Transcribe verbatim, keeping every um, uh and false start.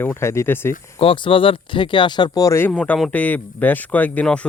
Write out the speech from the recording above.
উঠাই দিতেছি। কক্সবাজার থেকে আসার পরেই মোটামুটি বেশ কয়েকদিন অসুস্থ।